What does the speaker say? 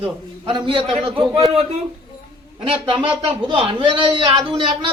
અને મેં તમને ઠોકવાનું હતું. અને તમે ત્યાં બધું હનવે નહીં, આદુ ને એકના.